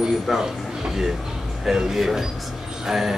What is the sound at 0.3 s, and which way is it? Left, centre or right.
Speech, centre.